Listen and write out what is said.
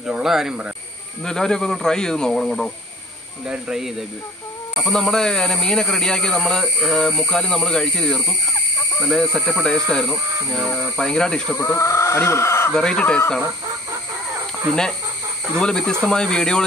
ഉള്ള കാര്യം പറയാം. ഇന്ന് എല്ലാവരും ഒക്കെ ഒന്ന് ട്രൈ ചെയ്ത് നോക്കണം കേട്ടോ. എല്ലാവരും ട്രൈ ചെയ്തേക്ക്. അപ്പം നമ്മുടെ മീനൊക്കെ റെഡിയാക്കി നമ്മൾ മുക്കാലും നമ്മൾ കഴിച്ച് തീർത്തു. നല്ല സെറ്റപ്പ് ടേസ്റ്റ് ആയിരുന്നു. ഭയങ്കരമായിട്ട് ഇഷ്ടപ്പെട്ടു. അടിപൊളി വെറൈറ്റി ടേസ്റ്റാണ്. പിന്നെ ഇതുപോലെ വ്യത്യസ്തമായ വീഡിയോകൾ.